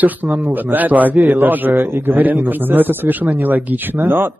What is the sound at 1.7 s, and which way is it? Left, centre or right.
Speech, right.